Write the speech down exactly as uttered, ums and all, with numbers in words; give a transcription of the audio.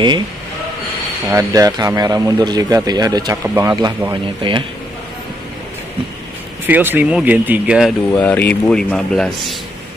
Ada kamera mundur juga tuh ya, udah cakep banget lah pokoknya itu ya. Vios Limo Gen tiga dua ribu lima belas.